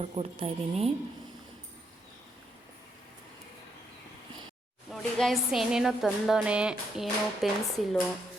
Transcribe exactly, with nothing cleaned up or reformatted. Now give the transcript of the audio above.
ಕೊಡ್ತಾಯಿದ್ದೀನಿ. ನೋಡಿ ಗೈಸ್, ಏನೇನೋ ತಂದವನೆ, ಏನೋ ಪೆನ್ಸಿಲು.